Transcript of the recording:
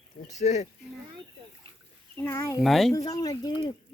উঠছে। নাই? নাই। জঙ্গলের দিকে।